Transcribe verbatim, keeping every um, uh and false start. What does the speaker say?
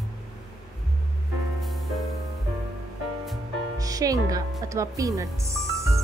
ಶೇಂಗಾ ಅಥವಾ ಪೀನಟ್ಸ್.